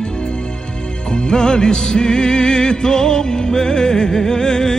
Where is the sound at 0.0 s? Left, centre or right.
Left.